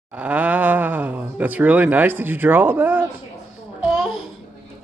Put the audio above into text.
Wow, that's really nice. Did you draw that?